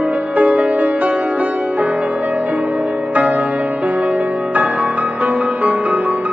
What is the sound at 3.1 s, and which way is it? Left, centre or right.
Music, right.